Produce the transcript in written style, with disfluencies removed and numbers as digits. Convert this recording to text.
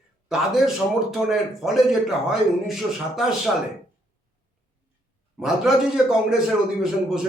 তাদের সমর্থনের ফলে যেটা হয়, 1927 সালে মাদ্রাজে যে কংগ্রেসের অধিবেশন বসে।